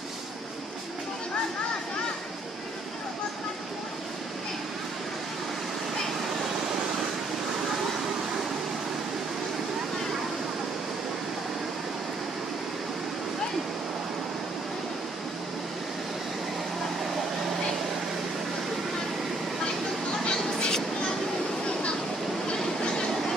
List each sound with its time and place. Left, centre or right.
20.2 s train: left
22.5 s train: left